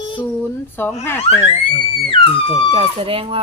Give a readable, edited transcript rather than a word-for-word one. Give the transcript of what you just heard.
0258 เออเลขสี่โต ก็แสดงว่า